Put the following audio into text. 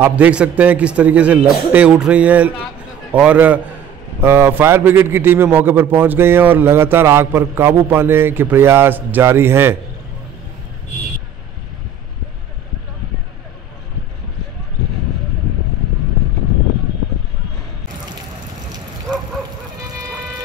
आप देख सकते हैं किस तरीके से लपटें उठ रही हैं और फायर ब्रिगेड की टीमें मौके पर पहुंच गई हैं और लगातार आग पर काबू पाने के प्रयास जारी हैं।